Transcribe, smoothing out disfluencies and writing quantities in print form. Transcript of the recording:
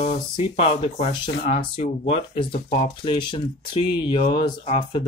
C part of the question asks you, what is the population 3 years after